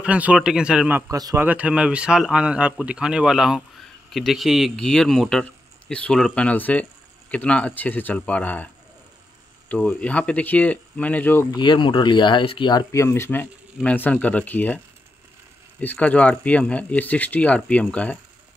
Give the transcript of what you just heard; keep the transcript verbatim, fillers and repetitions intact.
Friends, solar take insider में आपका स्वागत है। मैं विशाल आनंद आपको दिखाने वाला हूं कि देखिए ये गियर मोटर इस सोलर पैनल से कितना अच्छे से चल पा रहा है। तो यहाँ पे देखिए मैंने जो गियर मोटर लिया है इसकी आरपीएम इसमें मेंशन कर रखी है। इसका जो आरपीएम है ये साठ आरपीएम का है।